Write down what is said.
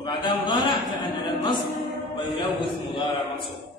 وبعدها مضارع فأن أداة نصب، ويلوث مضارع منصوب.